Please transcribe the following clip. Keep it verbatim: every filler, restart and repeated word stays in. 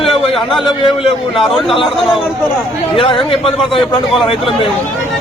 లేవు, అన్నాలు లేవు, ఏమి లేవు. నా రోజు అల్లాడుతున్నాం. ఈ రకంగా ఇబ్బంది పడతాం ఎప్పుడు అనుకోవాలి రైతులు మేము.